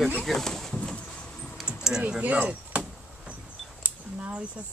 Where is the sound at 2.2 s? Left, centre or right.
Right.